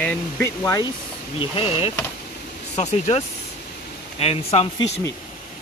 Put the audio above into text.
And bait wise, we have sausages and some fish meat.